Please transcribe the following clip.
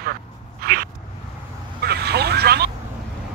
In of total drama.